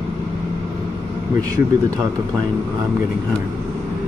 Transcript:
Which should be the type of plane I'm getting home.